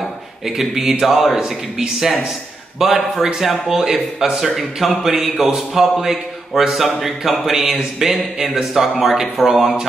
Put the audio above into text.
It could be dollars, it could be cents. But for example, if a certain company goes public or a certain company has been in the stock market for a long time,